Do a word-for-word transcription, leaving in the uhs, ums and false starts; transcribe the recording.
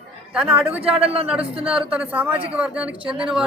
తన అడుగుజాడల్లో నడుస్తున్నారు, తన సామాజిక వర్గానికి చెందిన.